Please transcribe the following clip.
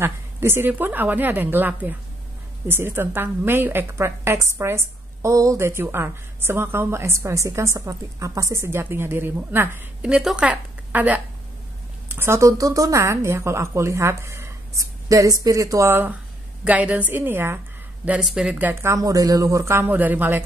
Nah, di sini pun awannya ada yang gelap ya. Di sini tentang may you express all that you are. Semua kamu mengekspresikan seperti apa sih sejatinya dirimu. Nah, ini tuh kayak ada suatu tuntunan ya kalau aku lihat dari spiritual guidance ini ya, dari spirit guide kamu, dari leluhur kamu, dari malaikat.